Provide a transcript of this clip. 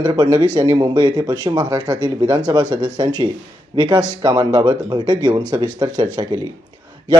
फडणवीस यांनी मुंबई येथे पश्चिम महाराष्ट्रातील विधानसभा सदस्यांची विकास कामांबाबत बैठक घेऊन सविस्तर चर्चा केली. या.